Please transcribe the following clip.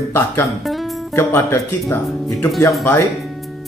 Perintahkan kepada kita hidup yang baik.